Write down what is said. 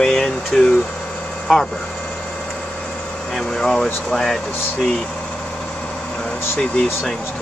Into harbor, and we're always glad to see these things.